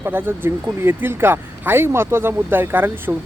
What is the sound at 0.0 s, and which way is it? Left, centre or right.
Speech, right.